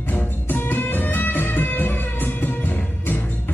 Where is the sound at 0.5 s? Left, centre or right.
Left.